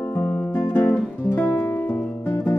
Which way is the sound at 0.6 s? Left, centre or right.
Left.